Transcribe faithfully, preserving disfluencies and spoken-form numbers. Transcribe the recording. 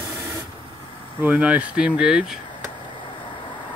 Really nice steam gauge.